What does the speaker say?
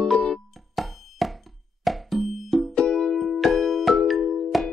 (no speech)